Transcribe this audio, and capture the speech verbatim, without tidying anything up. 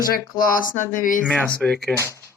Дуже класно, дивіться. М'ясо яке.